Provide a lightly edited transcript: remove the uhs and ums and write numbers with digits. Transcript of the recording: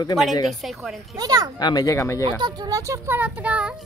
Creo que me llega. 46, 46. Mira. Ah, me llega, me llega. Esto tú lo echas para atrás.